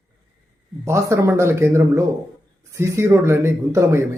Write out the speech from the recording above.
బాసర మండల కేంద్రంలో సీసీ రోడ్లన్నీ గుంతలమయమై.